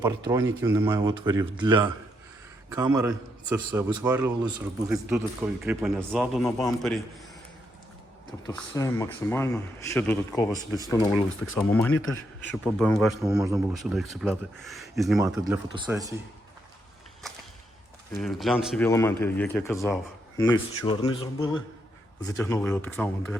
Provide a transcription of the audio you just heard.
Парктроніків, немає отворів для камери. Це все висверлювалось, робились додаткові кріплення ззаду на бампері. Тобто все максимально. Ще додатково сюди встановлювались так само магніти, щоб по BMW-шному можна було сюди їх цепляти і знімати для фотосесій. Глянцеві елементи, як я казав, низ чорний зробили. Затягнули його так само.